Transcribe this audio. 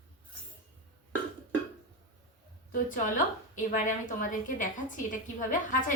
তো চলো এবারে আমি তোমাদেরকে দেখাচ্ছি এটা কিভাবে হাঁচা।